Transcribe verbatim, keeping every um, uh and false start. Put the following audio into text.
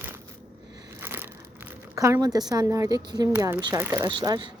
Karma desenlerde kilim gelmiş arkadaşlar.